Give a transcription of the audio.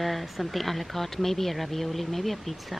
Something a la carte, maybe a ravioli, maybe a pizza.